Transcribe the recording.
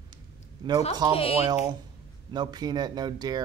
No palm oil, no peanut, no dairy.